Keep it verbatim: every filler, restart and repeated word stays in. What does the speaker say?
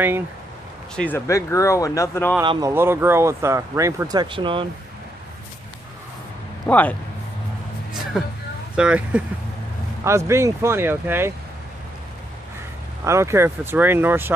Rain. She's a big girl with nothing on. I'm the little girl with uh, rain protection on. What? Sorry. I was being funny, okay? I don't care if it's rain nor shine.